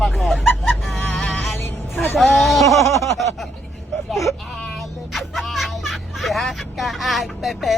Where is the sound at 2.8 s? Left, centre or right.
Left.